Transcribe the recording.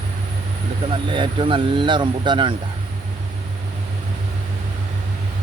ഇതൊക്കെ നല്ല ഏറ്റവും നല്ല റംബൂട്ടാനാണ് കേട്ടോ.